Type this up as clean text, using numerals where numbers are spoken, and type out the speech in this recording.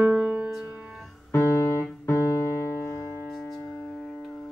2, 1, 2, 3.